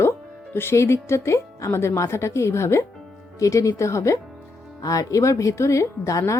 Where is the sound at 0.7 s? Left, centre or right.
Left.